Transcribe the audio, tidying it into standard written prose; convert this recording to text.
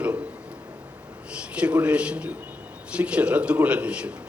శిక్ష కూడా వేసిండ్రు, శిక్ష రద్దు కూడా చేసిండ్రు.